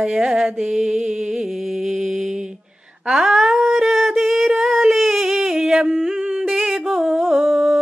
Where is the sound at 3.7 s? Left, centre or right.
Centre.